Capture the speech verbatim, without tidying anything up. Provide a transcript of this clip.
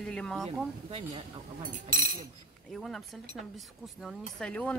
Молоком. Дай мне, Ваня, один хлебушек. И он абсолютно безвкусный, он не соленый.